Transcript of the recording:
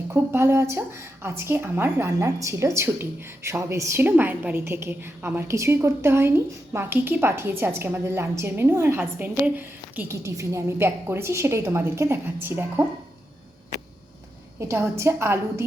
খুব ভালো আছো। আজকে আমার রান্নার ছিল ছুটি, সব এসেছিলো মায়ের বাড়ি থেকে, আমার কিছুই করতে হয়নি। মা কী কী পাঠিয়েছে আজকে আমাদের লাঞ্চের মেনু আর হাজব্যান্ডের কী কী টিফিনে আমি প্যাক করেছি সেটাই তোমাদেরকে দেখাচ্ছি। দেখো, এটা হচ্ছে আলু দিয়ে।